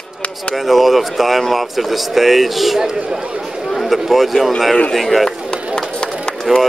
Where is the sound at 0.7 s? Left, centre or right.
Centre.